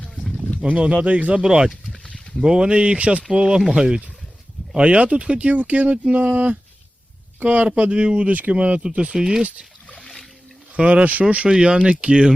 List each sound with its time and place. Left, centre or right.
0.3 s a sound: left
0.7 s speech: right
3.3 s speech: centre
4.7 s speech: right
5.5 s speech: right
8.3 s speech: right
8.5 s speech: right
9.0 s speech: centre
10.8 s speech: right
11.4 s speech: right